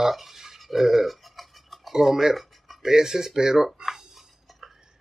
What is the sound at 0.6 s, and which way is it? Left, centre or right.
Toothbrush, centre.